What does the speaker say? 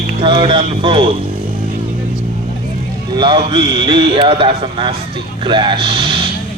Third and fourth. Lovely, yeah, that's a nasty crash.